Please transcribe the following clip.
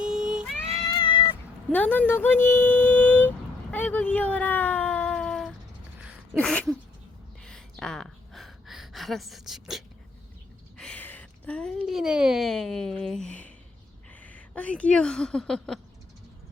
너는 누구니? 아이고 귀여워라. 아, 알았어, 줄게. 난리네. 아이 귀여워.